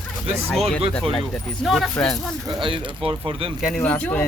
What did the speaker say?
This small good for you. That is good friends. For them. Can you ask?